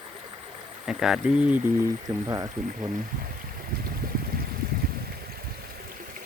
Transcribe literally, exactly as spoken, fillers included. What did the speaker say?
อากาศดีดีครึ้มฟ้าครึ้มฝน.